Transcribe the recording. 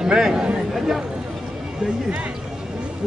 Amen.